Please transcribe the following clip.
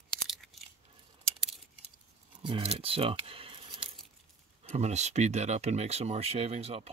All right, so I'm going to speed that up and make some more shavings. I'll